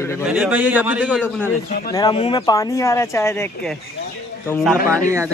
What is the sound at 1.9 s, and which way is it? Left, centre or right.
A man's voice, centre.